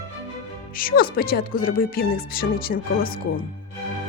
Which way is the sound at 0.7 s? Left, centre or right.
Left.